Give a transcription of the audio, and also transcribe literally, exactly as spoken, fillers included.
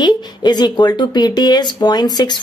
Is equal to P T is zero point six.